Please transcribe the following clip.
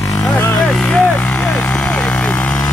Yes.